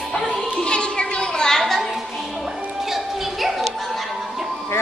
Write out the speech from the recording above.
Can you hear really well out of them? Can you hear really well out of them?